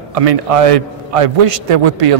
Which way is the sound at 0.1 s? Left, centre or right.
Right.